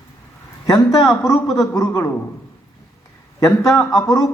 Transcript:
ಎಂಥ ಅಪರೂಪದ ಗುರುಗಳು, ಎಂಥ ಅಪರೂಪ.